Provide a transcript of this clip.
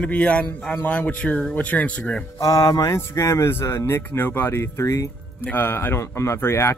To be online. What's your Instagram? My Instagram is NickNobody3. I'm not very active.